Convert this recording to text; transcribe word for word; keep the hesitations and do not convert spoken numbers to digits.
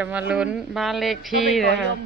มาลุ้นบ้านเลขที่นะคะ